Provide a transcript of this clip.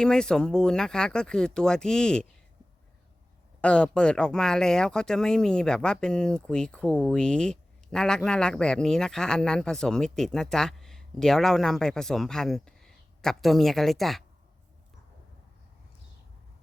ที่ไม่สมบูรณ์นะคะก็คือตัวที่ เปิดออกมาแล้วเขาจะไม่มีแบบว่าเป็นขุยขุยน่ารักน่ารักแบบนี้นะคะ อันนั้นผสมไม่ติดนะจ๊ะ เดี๋ยวเรานำไปผสมพันธุ์ กับตัวเมียกันเลยจ้ะ